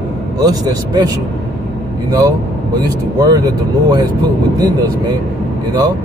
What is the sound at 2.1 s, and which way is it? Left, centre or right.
Speech, centre.